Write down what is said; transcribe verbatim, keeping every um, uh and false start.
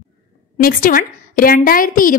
Next one, രണ്ടായിരത്തി.